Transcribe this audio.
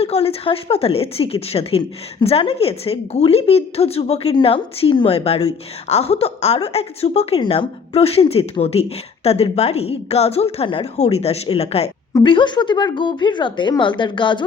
College হাসপাতালে চিকিৎসাধীন। জানা গিয়েছে, গুলিবিদ্ধ যুবকের নাম চিন্ময় বারুই। আহত আরও এক যুবকের নাম প্রসেনজিৎ মোদী। তাদের বাড়ি গাজল থানার হরিদাস এলাকায়। বৃহস্পতিবার গভীর রাতে মালদার গাজল।